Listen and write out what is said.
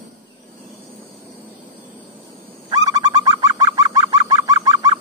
(no speech)